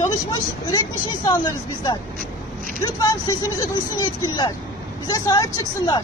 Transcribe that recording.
Çalışmış, üretmiş insanlarız bizler. Lütfen sesimizi duysun yetkililer. Bize sahip çıksınlar.